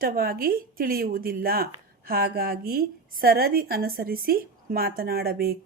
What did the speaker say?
ಸ್ಪಷ್ಟವಾಗಿ ತಿಳಿಯುವುದಿಲ್ಲ. ಹಾಗಾಗಿ ಸರದಿ ಅನುಸರಿಸಿ ಮಾತನಾಡಬೇಕು.